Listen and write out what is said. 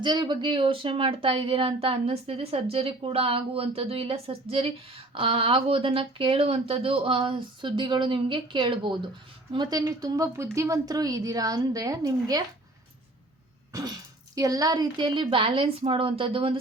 Surgery ಬಗ್ಗೆ ಯೋಚನೆ ಮಾಡ್ತಾ ಇದ್ದೀರಾ ಅಂತ ಅನ್ನಿಸ್ತಿದೆ. ಸರ್ಜರಿ ಕೂಡ ಆಗುವಂಥದ್ದು, ಇಲ್ಲ ಸರ್ಜರಿ ಆಗುವುದನ್ನು ಕೇಳುವಂಥದ್ದು ಸುದ್ದಿಗಳು ನಿಮಗೆ ಕೇಳ್ಬೋದು. ಮತ್ತು ನೀವು ತುಂಬ ಬುದ್ಧಿವಂತರು ಇದ್ದೀರಾ. ಅಂದರೆ ನಿಮಗೆ ಎಲ್ಲ ರೀತಿಯಲ್ಲಿ ಬ್ಯಾಲೆನ್ಸ್ ಮಾಡುವಂಥದ್ದು ಒಂದು.